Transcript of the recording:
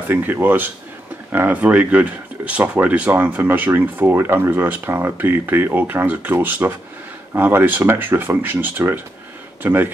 I think it was. Very good software design for measuring forward and reverse power, PEP, all kinds of cool stuff. I've added some extra functions to it to make